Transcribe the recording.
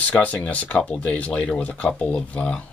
Discussing this a couple of days later with a couple of